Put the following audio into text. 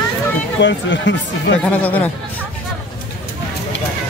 खान सक्दैन।